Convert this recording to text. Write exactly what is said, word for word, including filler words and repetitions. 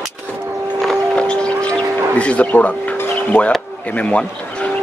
This is the product, Boya M M one.